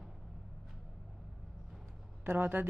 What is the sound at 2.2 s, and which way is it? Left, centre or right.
Speech, right.